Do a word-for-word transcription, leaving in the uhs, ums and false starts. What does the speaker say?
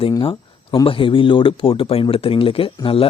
பார்த்தீங்கன்னா ரொம்ப heavy load போட்டு பயன்படுத்துகிறவங்களுக்கு நல்ல.